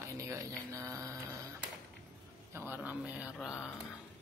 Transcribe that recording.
Ini kayaknya, nah, yang warna merah.